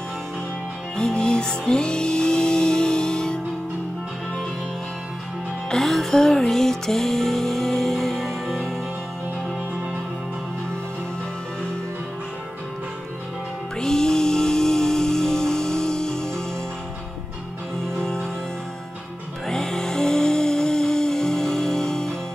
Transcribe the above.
In His name every day. Breathe, pray.